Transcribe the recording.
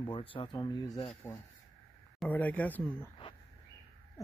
Board, so that's what I'm gonna use that for. Alright, I got some.